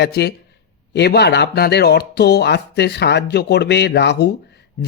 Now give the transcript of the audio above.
গেছে। এবার আপনাদের অর্থ আসতে সাহায্য করবে রাহু।